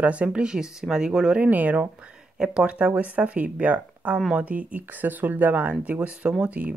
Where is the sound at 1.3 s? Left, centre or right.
Right.